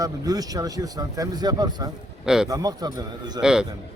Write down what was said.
Abi dürüst çalışırsan, temiz yaparsan, Evet. damak tadını özellikle.